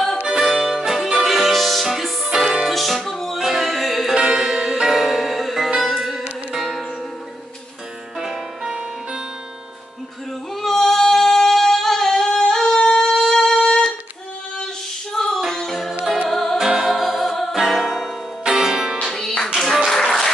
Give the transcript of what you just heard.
Diz que sentes como eu. Promete chorar. Lindo.